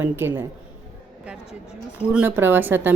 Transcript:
केलं आहे. पूर्ण प्रवासात.